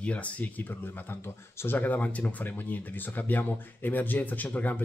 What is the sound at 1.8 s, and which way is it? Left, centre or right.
Speech, left.